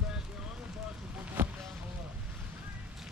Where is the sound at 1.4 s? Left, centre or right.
Right.